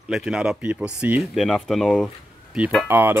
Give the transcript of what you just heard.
Letting other people see. Then after now, people order.